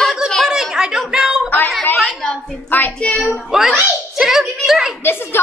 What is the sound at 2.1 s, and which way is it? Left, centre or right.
Speech, centre.